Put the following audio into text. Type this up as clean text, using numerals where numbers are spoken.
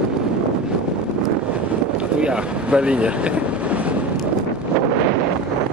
A tu ja w Berlinie.